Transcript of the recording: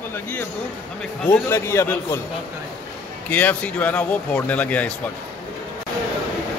लगी है भूख, हमें भूख लगी है बिल्कुल। KFC जो है ना वो फोड़ने लगे हैं इस वक्त।